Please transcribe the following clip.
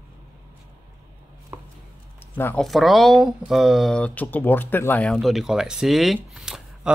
Nah, overall cukup worth it lah ya untuk dikoleksi.